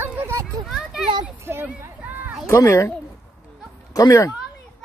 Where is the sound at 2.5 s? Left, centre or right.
Left.